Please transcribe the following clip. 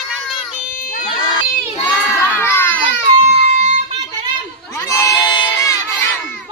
Gandhi.